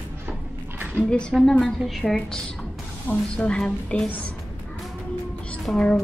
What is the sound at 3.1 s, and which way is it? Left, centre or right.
Speech, left.